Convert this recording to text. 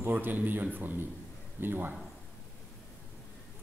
Borrow 10 million from me. Meanwhile.